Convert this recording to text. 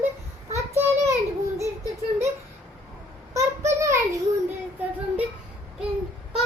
പച്ചേന് വേണ്ടി മുന്തിരിട്ടിട്ടുണ്ട്, പർപ്പിന് വേണ്ടി മുന്തിരിട്ടിട്ടുണ്ട്, പിന്നെ.